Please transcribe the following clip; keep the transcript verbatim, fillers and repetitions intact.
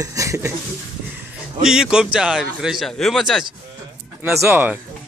Iyi gomtshani Gracious. Hey machacha. Nazo.